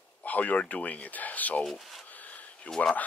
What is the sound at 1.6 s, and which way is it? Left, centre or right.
Speech, centre.